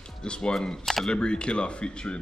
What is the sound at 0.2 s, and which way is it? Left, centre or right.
Speech, left.